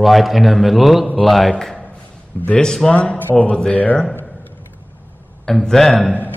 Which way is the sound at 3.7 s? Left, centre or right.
Left.